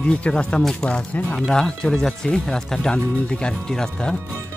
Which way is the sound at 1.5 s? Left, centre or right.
Centre.